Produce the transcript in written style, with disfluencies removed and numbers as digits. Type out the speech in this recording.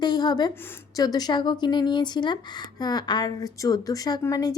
হবে। 14 শাকও কিনে নিয়েছিলাম। আর 14 শাক মানে।